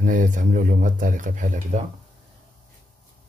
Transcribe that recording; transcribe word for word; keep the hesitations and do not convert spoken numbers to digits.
هنايا تعملوا لهم هاد الطريقة بحال هكذا.